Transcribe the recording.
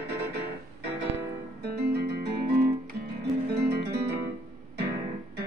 (no speech)